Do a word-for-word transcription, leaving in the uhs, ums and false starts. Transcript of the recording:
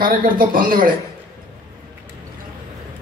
ಕಾರ್ಯಕರ್ತ ಬಂಧುಗಳೇ.